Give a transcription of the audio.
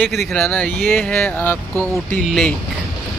Lake दिख रहा है ना, ये है आपको ऊटी लेक।